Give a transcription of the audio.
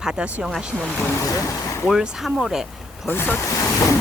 바다 수영하시는 분들은 올 3월에 벌써.